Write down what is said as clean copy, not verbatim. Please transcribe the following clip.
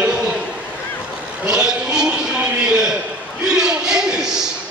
Vanuit de Roepers Julian Leenders.